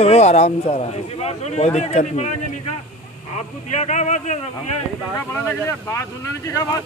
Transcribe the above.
वो आराम से, आराम, कोई दिक्कत नहीं। आपको दिया क्या बात है? बढ़ाने के लिए बात सुनने की क्या बात।